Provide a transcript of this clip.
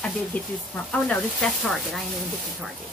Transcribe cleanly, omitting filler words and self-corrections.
I did get this from, oh no, that's Target. I ain't even get to Target.